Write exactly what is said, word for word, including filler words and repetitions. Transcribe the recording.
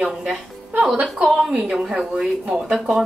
用嘅，因為我覺得乾面用係會磨得乾。